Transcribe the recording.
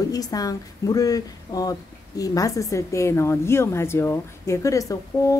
이상 물을 마셨을 때에는 위험하죠. 예, 그래서 꼭.